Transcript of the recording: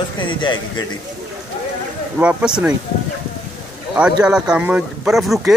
واپس تے نہیں جائے گی گڈی۔ واپس نہیں۔ اج والا کم، برف رکے۔